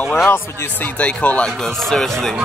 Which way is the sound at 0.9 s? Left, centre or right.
Left.